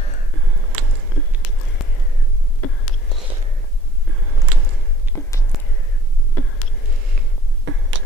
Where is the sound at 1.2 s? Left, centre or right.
Left.